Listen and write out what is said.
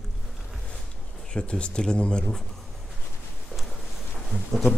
Że to jest tyle numerów. No to.